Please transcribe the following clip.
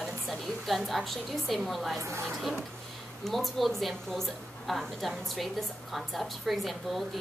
Study, guns actually do save more lives than they take. Multiple examples demonstrate this concept. For example, the